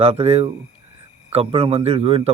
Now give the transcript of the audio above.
રાત્રે કમ્પ્લેટ મંદિર જોઈને.